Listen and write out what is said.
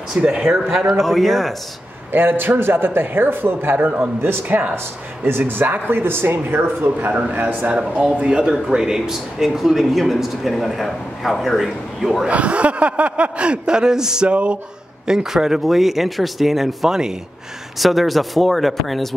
See the hair pattern up in here? Yes. And it turns out that the hair flow pattern on this cast is exactly the same hair flow pattern as that of all the other great apes, including humans, depending on how hairy your is. That is so incredibly interesting and funny. So there's a Florida print as